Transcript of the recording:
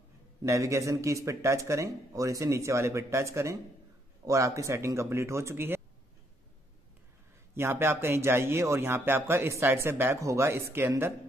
Navigation की इस पर टच करें और इसे नीचे वाले पर टच करें और आपकी सेटिंग कंप्लीट हो चुकी है। यहाँ पे आप कहीं जाइए और यहाँ पे आपका इस साइड से बैक होगा इसके अंदर।